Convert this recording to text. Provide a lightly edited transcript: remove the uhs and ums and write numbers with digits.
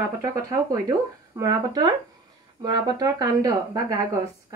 মৰাপাটৰ কথাও কৈ দিওঁ। মৰাপাটৰ কাণ্ড বা গা গছ।